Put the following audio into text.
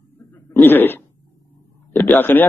Iya. Jadi akhirnya.